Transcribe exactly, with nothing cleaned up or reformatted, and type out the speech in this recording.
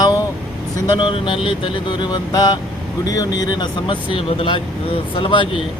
ನಾವು ಸಿಂಧನೂರಿನಲ್ಲಿ ತಲೆದೋರುವಂಥ ಕುಡಿಯುವ ನೀರಿನ ಸಮಸ್ಯೆ ಬದಲಾಗಿ ಸಲುವಾಗಿ.